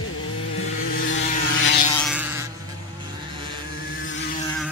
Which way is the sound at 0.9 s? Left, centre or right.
Left.